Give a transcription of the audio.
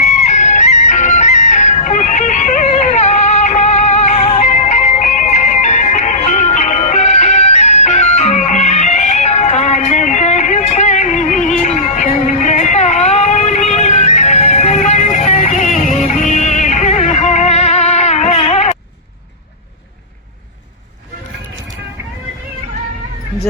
(no speech)